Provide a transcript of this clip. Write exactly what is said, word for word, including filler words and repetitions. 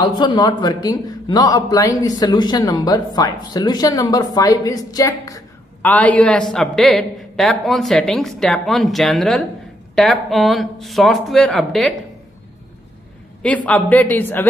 Also not working. Now applying the solution number five. Solution number five is check iOS update. Tap on settings, tap on general, tap on software update. If update is available.